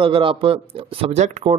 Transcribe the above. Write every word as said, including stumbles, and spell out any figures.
अगर आप subject code.